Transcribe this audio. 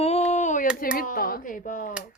오, 야, 재밌다. 와, 대박.